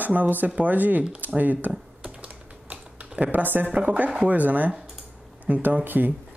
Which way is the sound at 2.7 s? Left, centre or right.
Right.